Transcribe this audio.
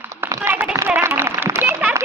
रायगडेश्वर राहणार नाही. विजय सारथी.